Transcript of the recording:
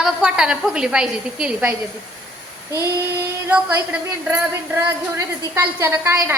पोटाला फुगली पाहिजे, ती केली पाहिजे ती. ही लोक इकडे मेंढर बिंढर घेऊन येते ती कालच्यानं काय नाही.